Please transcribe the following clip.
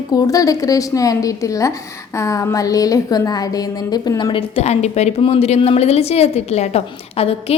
കൂടുതൽ ഡെക്കറേഷന് വേണ്ടിയിട്ടുള്ള മല്ലിയിലൊക്കെ ഒന്ന് ആഡ് ചെയ്യുന്നുണ്ട്. പിന്നെ നമ്മുടെ അടുത്ത് അണ്ടിപ്പരിപ്പ് മുന്തിരിയൊന്നും നമ്മളിതിൽ ചേർത്തിട്ടില്ല കേട്ടോ. അതൊക്കെ.